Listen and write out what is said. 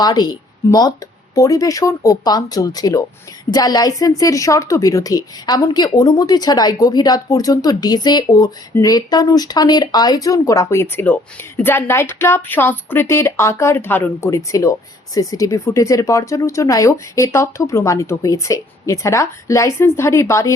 বারে মদ পরিবেশন ও পান চলছিল, যা লাইসেন্সের শর্ত বিরোধী। এমনকি অনুমতি ছাড়াই গভীর রাত পর্যন্ত ডিজে ও নৃত্যানুষ্ঠানের আয়োজন করা হয়েছিল, যা নাইট ক্লাব সংস্কৃতির আকার ধারণ করেছিল। সিসিটিভি ফুটেজের পর্যালোচনায়ও এ তথ্য প্রমাণিত হয়েছে। এছাড়া লাইসেন্সধারী বারের